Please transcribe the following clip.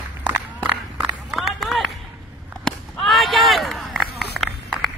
Come on, do it.